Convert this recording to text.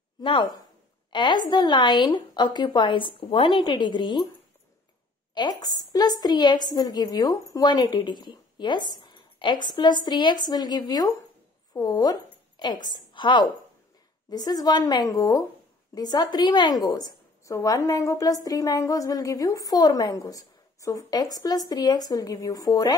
Now, as the line occupies 180 degree, x plus 3x will give you 180 degree. Yes, x plus 3x will give you 4x. How? This is one mango. These are three mangoes. So 1 mango plus 3 mangoes will give you 4 mangoes. So x plus 3x will give you 4x.